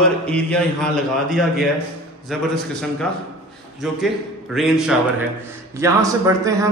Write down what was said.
Area यहाँ लगा दिया गया है ज़बरदस्त किस्म का, जो कि रेन शावर है। यहाँ से बढ़ते हैं।